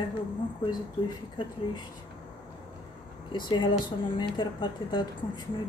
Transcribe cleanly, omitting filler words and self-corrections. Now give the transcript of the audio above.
Alguma coisa tu e fica triste. Que esse relacionamento era para ter dado continuidade.